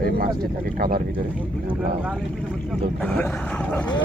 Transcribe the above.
এই মাছটি থাকে কাদার ভিতরে, দক্ষিণে।